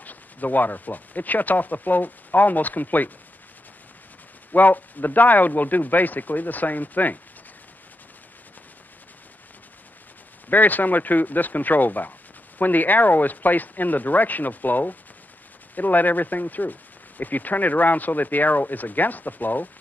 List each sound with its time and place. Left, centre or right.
0.0 s speech: left
4.5 s speech: left
10.5 s speech: left